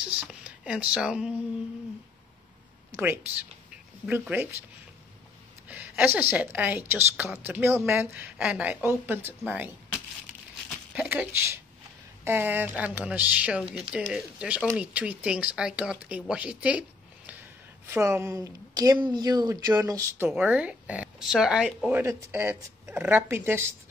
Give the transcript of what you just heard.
And some grapes, blue grapes. As I said, I just caught the mailman and I opened my package, and I'm gonna show you there's only three things. I got a washi tape from Gimju Journal Store. So I ordered at Rapidest.